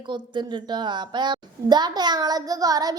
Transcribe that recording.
കൊത്തുണ്ട് കേട്ടോ. അപ്പൊ ഇതാട്ടോ ഞങ്ങളൊക്കെ കൊറേ.